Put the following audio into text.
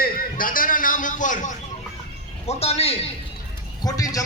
દાદાના નામ ઉપર પોતાની ખોટી.